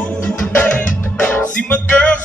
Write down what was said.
See my girl.